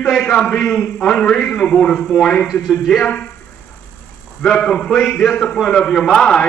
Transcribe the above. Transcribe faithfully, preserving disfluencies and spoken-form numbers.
Think I'm being unreasonable this morning to suggest the complete discipline of your mind?